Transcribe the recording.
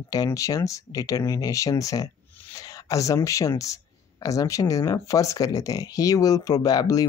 Intentions, डिटर्मिनेशंस हैं। Assumptions, assumption जिसमें हम फ़र्ज़ कर लेते हैं। He will probably